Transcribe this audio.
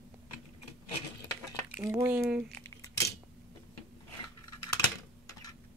Boing.